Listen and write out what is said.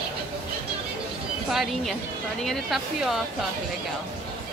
Farinha. Farinha de tapioca, ó, que legal.